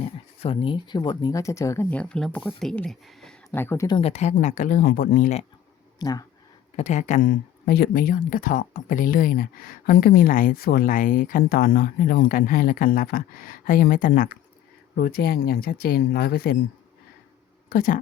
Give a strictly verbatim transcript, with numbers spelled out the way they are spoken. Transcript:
เนี่ยส่วนนี้คือบทนี้ก็จะเจอกันเยอะเป็นเรื่องปกติเลย หลายคนที่โดนกระแทกหนักก็เรื่องของบทนี้แหละ นะ กระแทกกันไม่หยุดไม่หย่อนกระเทาะออกไปเรื่อยๆนะเพราะมันก็มีหลายส่วนหลายขั้นตอนเนาะในเรื่องของการให้และการรับอะถ้ายังไม่ตระหนัก รู้แจ้งอย่างชัดเจนร้อยเปอร์เซ็นต์ ก็จะ